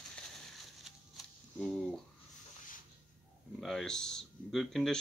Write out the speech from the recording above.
Ooh, nice, good condition.